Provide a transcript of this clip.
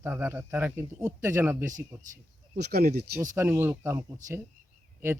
তারা কিন্তু উত্তেজনা বেশি করছে, উস্কানি দিচ্ছে, উস্কানিমূলক কাম করছে।